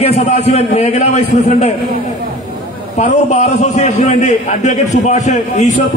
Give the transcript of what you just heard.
K Sadasivan, മേഖലാ vice president. Paravur bar അസോസിയേഷന് വേണ്ടി advocate Subhash Easwar.